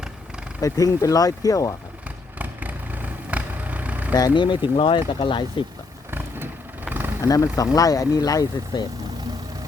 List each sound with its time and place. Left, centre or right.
0.6 s speech: left
2.4 s vehicle: centre
4.1 s speech: left
6.1 s vehicle: right
7.2 s speech: left